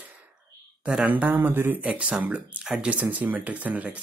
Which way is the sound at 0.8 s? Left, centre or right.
Centre.